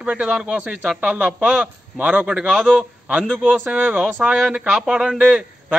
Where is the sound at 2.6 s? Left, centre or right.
Centre.